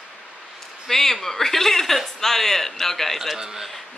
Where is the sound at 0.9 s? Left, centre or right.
Centre.